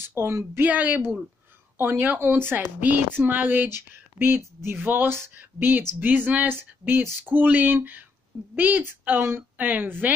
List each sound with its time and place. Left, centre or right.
0.0 s a woman's voice: right
0.6 s a woman's voice: centre